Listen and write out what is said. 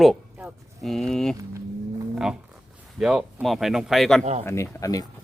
ลูก ครับ เอาเดี๋ยวมอบให้น้องไผ่ก่อน อันนี้